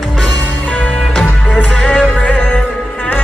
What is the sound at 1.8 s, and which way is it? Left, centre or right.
Music, left.